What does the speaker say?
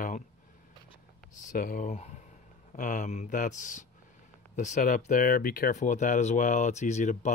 So that's the setup there. Be careful with that as well. It's easy to